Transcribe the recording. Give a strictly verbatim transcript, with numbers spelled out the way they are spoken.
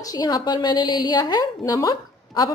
यहाँ पर मैंने ले लिया है नमक। आप।